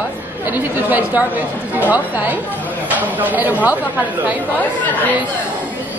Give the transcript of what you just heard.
En nu zitten we dus bij Starbucks. Het is nu 4:30. En om 7:30 gaat de trein pas. Dus.